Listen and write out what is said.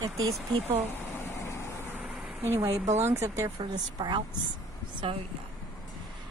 If these people, anyway, it belongs up there for the sprouts. So yeah.